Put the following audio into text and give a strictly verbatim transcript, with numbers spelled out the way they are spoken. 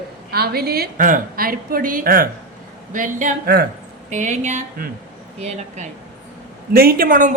അവല്, ആ അരിപ്പൊടി, ആ വെല്ലം, ആ തേങ്ങ, ഉം. ഏലക്കായ്. നെയ്യിന്റെ മണം.